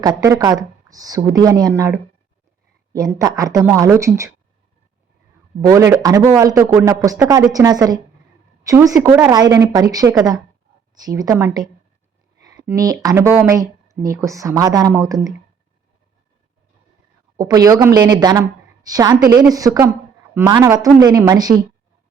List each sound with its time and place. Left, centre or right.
0.0 s speech: centre
5.6 s speech: centre
17.3 s speech: centre